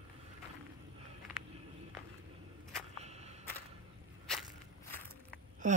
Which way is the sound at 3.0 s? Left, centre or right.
Centre.